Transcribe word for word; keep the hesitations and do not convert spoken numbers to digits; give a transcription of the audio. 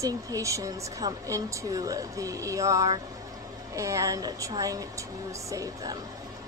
Seeing patients come into the E R and trying to save them.